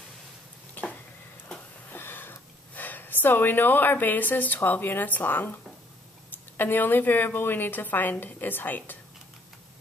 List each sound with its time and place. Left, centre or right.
2.0 s a woman's voice: left
6.5 s a woman's voice: left